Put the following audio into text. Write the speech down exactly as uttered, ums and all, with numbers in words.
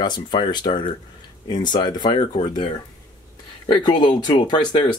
Got some fire starter inside the fire cord there. Very cool little tool. Price there is